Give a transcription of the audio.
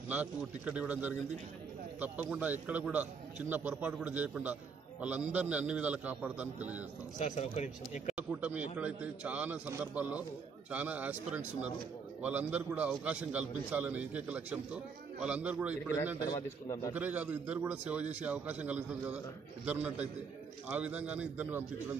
నాకు టికెట్ ఇవ్వడం జరిగింది. తప్పకుండా ఎక్కడ కూడా చిన్న పొరపాటు కూడా చేయకుండా వాళ్ళందరినీ అన్ని విధాలు కాపాడుతానని తెలియజేస్తాం. సార్ ఒక్క నిమిషం. కూటమి ఎక్కడైతే చాలా సందర్భాల్లో చాలా ఆస్పిరెంట్స్ ఉన్నారు, వాళ్ళందరూ కూడా అవకాశం కల్పించాలనే ఏకైక లక్ష్యంతో వాళ్ళందరూ కూడా ఇప్పుడు ఏంటంటే ఒకరే కాదు ఇద్దరు కూడా సేవ చేసే అవకాశం కలుగుతుంది కదా ఇద్దరు ఉన్నట్టయితే, ఆ విధంగానే ఇద్దరిని పంపించడం.